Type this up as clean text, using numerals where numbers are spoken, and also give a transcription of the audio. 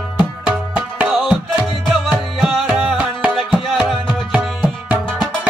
او د دې دور یاران لږ یاران وژني.